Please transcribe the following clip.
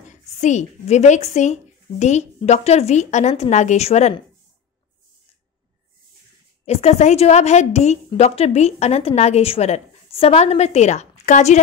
C Vivek Singh, D doctor V Anantha Nageswaran. इसका सही जवाब है D doctor B अनंत नागेश्वरन। सवाल नंबर 13, काजीरंगा।